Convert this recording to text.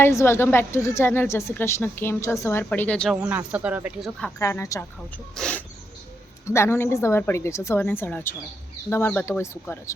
Guys, welcome back to the channel. જય શ્રી કૃષ્ણ, કેમ છો? સવાર પડી ગઈ છે. હું નાસ્તો કરવા બેઠી છું, ખાખરા અને ચા ખાઉં છું. દાનોની બી સવાર પડી ગઈ છે, સવારની 6:30. તમારે બતાવો, શું કરે છે?